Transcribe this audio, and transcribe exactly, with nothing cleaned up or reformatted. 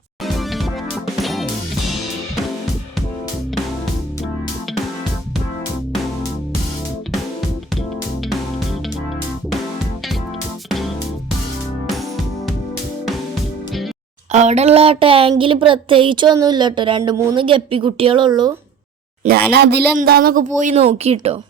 അവിടെയുള്ള ടാങ്കിൽ പ്രത്യേകിച്ചൊന്നുമില്ല കേട്ടോ, രണ്ട് മൂന്ന് ഗപ്പി കുട്ടികളുള്ളൂ. ഞാൻ അതിലെന്താന്നൊക്കെ പോയി നോക്കിട്ടോ.